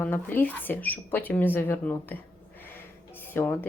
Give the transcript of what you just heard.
На плівці, щоб потім і завернути. Все.